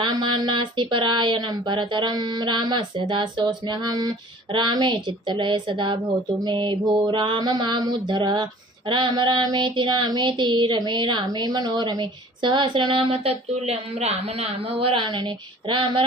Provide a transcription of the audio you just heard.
रामान्नास्ति परायणं परतरं रामस्य दासोऽस्म्यहं. रामे चित्तलय सदा भवतु मे भो राम मामुद्धर. राम रामेति रामेति रमे रामे मनोरमे सहस्रनाम तत्तुल्यं राम नाम वरानने. राम.